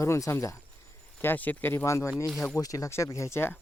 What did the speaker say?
भरून समजा. त्या शेतकरी बांधवांनी ह्या गोष्टी लक्षात घ्यायच्या.